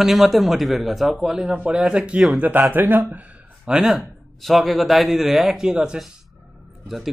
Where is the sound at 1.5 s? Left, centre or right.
Centre.